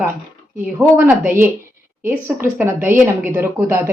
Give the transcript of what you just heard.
ಯೆಹೋವನ ದಯೆ, ಯೇಸು ಕ್ರಿಸ್ತನ ದಯೆ ನಮಗೆ ದೊರಕುವುದಾದರೆ.